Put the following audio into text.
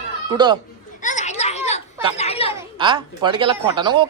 कुठं? आ पडग्याला खोटा नको.